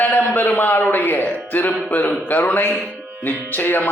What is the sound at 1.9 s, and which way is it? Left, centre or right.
Music, left.